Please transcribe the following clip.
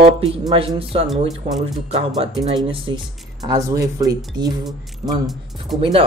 Imagine sua noite com a luz do carro batendo aí nesse azul refletivo. Mano, ficou bem da